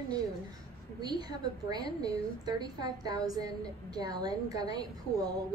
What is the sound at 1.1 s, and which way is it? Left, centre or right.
A woman's voice, centre.